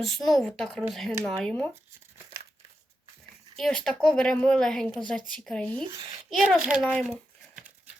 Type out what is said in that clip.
Знову так розгинаємо. І ось тако беремо легенько за ці краї і розгинаємо.